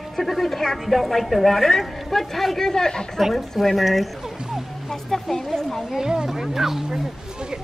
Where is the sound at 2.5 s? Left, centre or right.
Centre.